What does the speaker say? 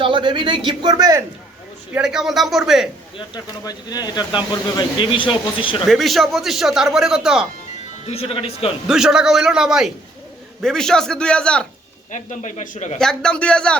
তাহলে বেবি নেই গিফট করবেন? পেয়ারা কেমন দাম পড়বে? পেয়ারটা কোনো ভাই যদি নেয়, এটার দাম পড়বে ভাই বেবি সহ 2500 টাকা। বেবি সহ 2500, তারপরে কত? 200 টাকা ডিসকাউন্ট। 200 টাকা হইলো না ভাই, বেবি সহ আজকে 2000। একদম ভাই 2200 টাকা। একদম 2000।